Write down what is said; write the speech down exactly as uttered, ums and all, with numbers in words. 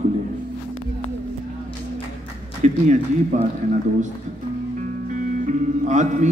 खुले। कितनी अजीब बात है ना दोस्त, आदमी।